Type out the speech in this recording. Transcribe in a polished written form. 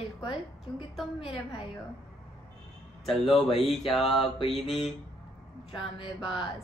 बिल्कुल, क्योंकि तुम मेरे भाई हो। चलो भाई, क्या कोई नहीं। ड्रामेबाज।